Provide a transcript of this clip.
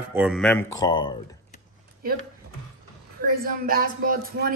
Or mem card. Yep. Prizm basketball 20.